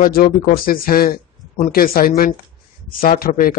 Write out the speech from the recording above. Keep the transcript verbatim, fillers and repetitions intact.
जो भी कोर्सेज हैं उनके असाइनमेंट साठ रुपये का।